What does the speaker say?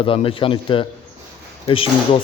Da mekanikte eşimiz, dost.